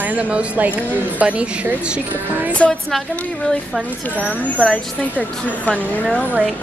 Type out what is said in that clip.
Find the most funny shirts she could find. So it's not going to be really funny to them, but I just think they're cute funny, you know? Like.